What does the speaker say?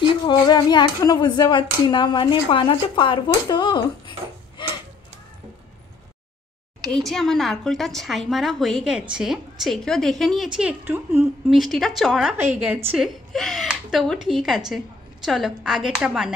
কি হবে আমি এখনো বুঝতে পারছি না, মানে বানাতে পারবো তো? এই যে আমার নারকোলটা ছাই মারা হয়ে গেছে, চেকেও দেখে নিয়েছি, একটু মিষ্টিটা চড়া হয়ে গেছে, তবু ঠিক আছে। চলো আগেরটা বানাই।